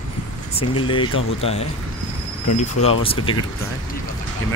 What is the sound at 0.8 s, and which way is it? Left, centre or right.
Speech, centre.